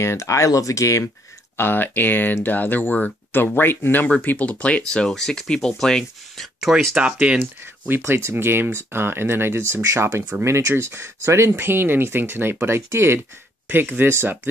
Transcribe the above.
And I love the game, and there were the right number of people to play it, so 6 people playing. Tori stopped in, we played some games, and then I did some shopping for miniatures. So I didn't paint anything tonight, but I did pick this up.